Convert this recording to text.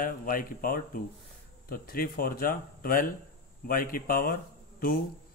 y की power 2, तो 3 4 जा 12 y की पावर 2।